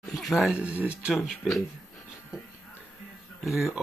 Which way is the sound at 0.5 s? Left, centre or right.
Right.